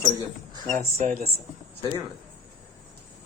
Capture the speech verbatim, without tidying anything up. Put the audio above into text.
Söyleyeceğim. Ha, söylesin. Söyleyeyim mi?